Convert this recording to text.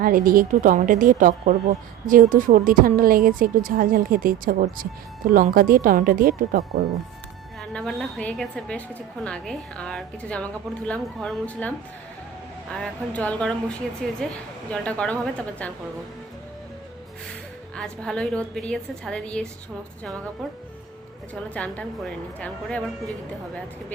আর এদিকে একটু টমেটো দিয়ে টক করব, যেহেতু সর্দি ঠান্ডা লেগেছে, একটু ঝাল ঝাল খেতে ইচ্ছা করছে, তো লঙ্কা দিয়ে টমেটো দিয়ে একটু টক করব। রান্না বান্না হয়ে গেছে বেশ কিছুক্ষণ আগে, আর কিছু জামা কাপড় ধুলাম, ঘর মুছলাম, আর এখন জল গরম বসিয়েছি, ওই যে জলটা গরম হবে তারপর চান করব। আজ ভালোই রোদ বেরিয়েছে, ছাদে দিয়ে এসেছি সমস্ত জামা কাপড়। তো চলো চান টান করে নিই, চান করে আবার পুজো দিতে হবে আজকে।